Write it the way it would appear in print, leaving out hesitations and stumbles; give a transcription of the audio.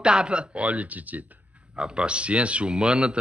Tava. Olha, Titita, a paciência humana.